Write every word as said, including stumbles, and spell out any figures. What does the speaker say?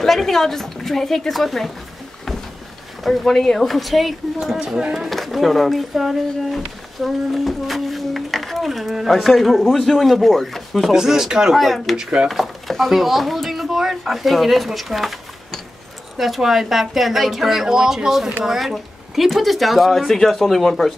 If anything, I'll just try, take this with me. Or one of you. Take my hand. No, no. I say, who, who's doing the board? Who's holding it? Isn't this kind of like I am. witchcraft? Are we all holding the board? I think it is witchcraft. That's why back then they would Like, can we burn the witches all hold the sometimes. board? Can you put this down somewhere? Uh, I suggest only one person.